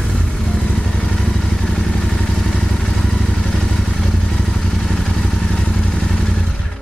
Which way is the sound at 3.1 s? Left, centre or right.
Centre.